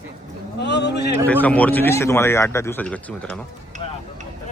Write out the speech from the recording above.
आता समोरची दिसते तुम्हाला ही 8-10 दिवसाची कच्ची मित्रांनो.